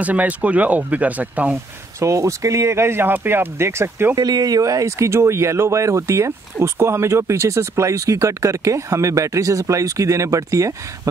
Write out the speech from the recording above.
से मैं इसको जो है ऑफ भी कर सकता हूँ। सो उसके लिए गाइज यहाँ पे आप देख सकते हो, के लिए ये है इसकी जो येलो वायर होती है उसको हमें जो पीछे से सप्लाई उसकी कट करके हमें बैटरी से सप्लाई उसकी देने पड़ती है।